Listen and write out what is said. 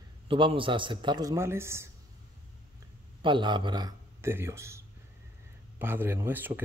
No vamos a aceptar los males. Palabra de Dios. Padre nuestro que